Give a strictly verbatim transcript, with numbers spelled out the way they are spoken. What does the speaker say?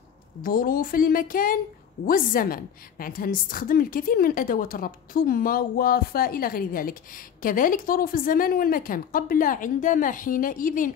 ظروف المكان والزمن، معناتها نستخدم الكثير من أدوات الربط، ثم وفا إلى غير ذلك. كذلك ظروف الزمان والمكان، قبل، عندما، حينئذ.